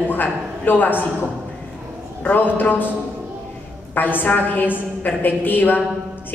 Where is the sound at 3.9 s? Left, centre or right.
Left.